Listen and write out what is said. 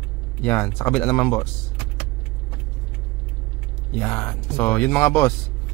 Yan, sa kabila naman, boss. Yan. So, yun mga boss.